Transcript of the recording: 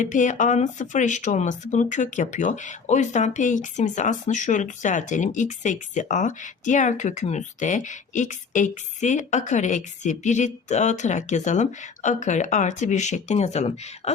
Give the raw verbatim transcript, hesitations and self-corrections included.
P A'nın sıfır eşit olması bunu kök yapıyor. O yüzden P x'imizi aslında şöyle düzeltelim. X eksi A, diğer kökümüzde x eksi a kare eksi biri dağıtarak yazalım. A kare artı bir şeklinde yazalım.